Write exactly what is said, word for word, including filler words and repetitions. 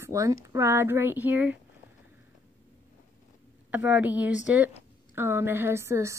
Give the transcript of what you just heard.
Flint rod right here. I've already used it. Um, it has this